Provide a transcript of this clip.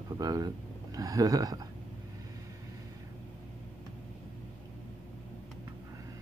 About it.